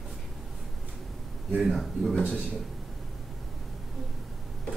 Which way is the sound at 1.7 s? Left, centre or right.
Centre.